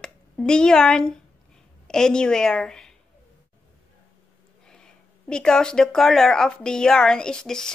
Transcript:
The yarn anywhere, because the color of the yarn is the